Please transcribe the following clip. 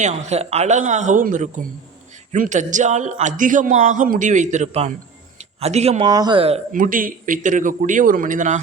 அழகாகவும் இருக்கும். இன்னும் தஜ்ஜால் அதிகமாக முடி வைத்திருப்பான். அதிகமாக முடி வைத்திருக்கக்கூடிய ஒரு மனிதனாக.